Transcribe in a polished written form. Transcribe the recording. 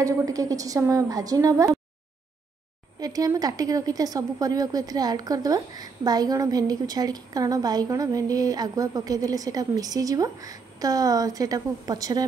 ପିଆଜକୁ ଟିକେ କିଛି ସମୟ ଭାଜି ନେବା। ଏଠି ଆମେ କାଟିକି ରଖିଥିବା ସବୁ ପରିବାକୁ ଏଥିରେ ଆଡ଼୍ କରିଦେବା, ବାଇଗଣ ଭେଣ୍ଡିକୁ ଛାଡ଼ିକି, କାରଣ ବାଇଗଣ ଭେଣ୍ଡି ଆଗୁଆ ପକାଇଦେଲେ ସେଇଟା ମିଶିଯିବ, ତ ସେଇଟାକୁ ପଛରେ।